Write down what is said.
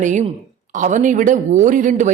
அவனை விட ஓரிரண்டு.